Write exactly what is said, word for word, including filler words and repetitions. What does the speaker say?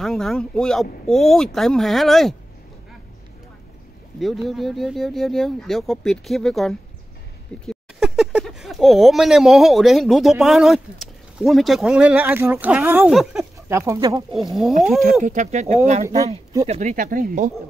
ถังถังอุ้ยเอาโอ้ยเต็มแหเลย เดี๋ยวเดี๋ยวเดี๋ยวเดี๋ยวเดี๋ยวเดี๋ยวเดี๋ยวเดี๋ยวเขาปิดคลิปไว้ก่อน ปิดคลิป โอ้โหไม่ได้โมโหเดี๋ยวดูตัวปลาหน่อย โอ้ยไม่ใช่ของเล่นแล้วไอ้ทองขาว จับผมจับผม โอ้โห จับจับจับจับจับจับตัวนี้จับตัวนี้ โอ้